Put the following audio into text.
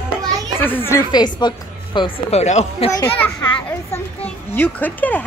This is his new Facebook post photo. Do I get a hat or something? You could get a hat.